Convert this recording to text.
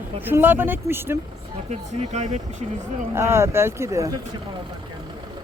Şunlardan ekmiştim. Patatesini kaybetmişsinizdir ondan. Ha, belki de. Patates yapar oradan kendine.